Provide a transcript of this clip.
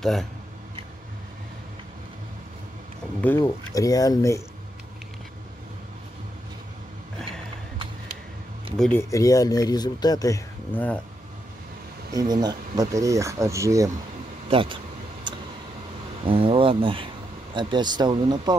Были реальные результаты на именно батареях от GM. Так, ладно, опять ставлю на паузу.